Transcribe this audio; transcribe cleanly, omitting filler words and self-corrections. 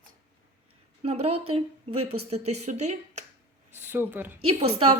Набрати, випустити сюди Супер. І поставити.